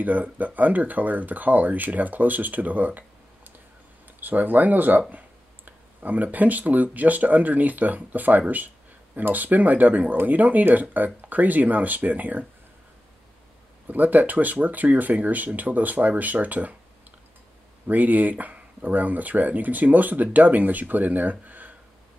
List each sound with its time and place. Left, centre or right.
0.0 s speech: right
4.2 s speech: right
13.8 s speech: right
17.8 s speech: right